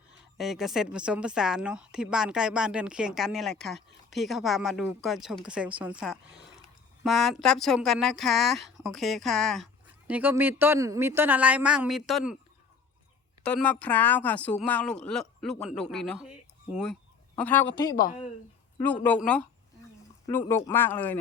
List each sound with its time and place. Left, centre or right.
0.3 s speech: centre
13.4 s speech: centre
18.8 s speech: centre